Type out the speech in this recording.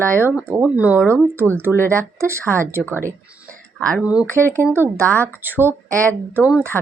মোলায়েম ও নরম তুলতুলে রাখতে সাহায্য করে। আর মুখের কিন্তু দাগ ছোপ একদম থাকে।